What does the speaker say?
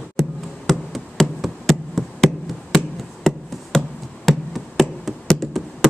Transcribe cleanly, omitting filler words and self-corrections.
(no speech)